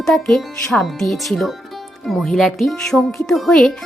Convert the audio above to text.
তাকে শাপ দিয়েছিল। মহিলাটি শঙ্কিত হয়ে